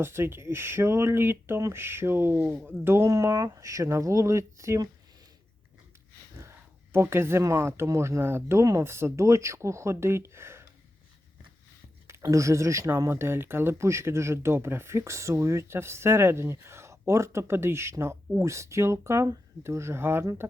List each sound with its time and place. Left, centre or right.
0.0 s speech: right
3.1 s speech: right
6.9 s speech: right
12.2 s speech: right